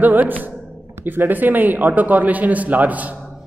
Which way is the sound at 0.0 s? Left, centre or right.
Right.